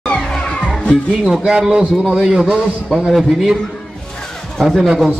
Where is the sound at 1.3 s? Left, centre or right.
Centre.